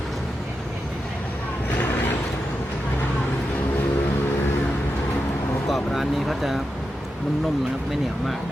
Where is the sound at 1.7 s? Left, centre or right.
Left.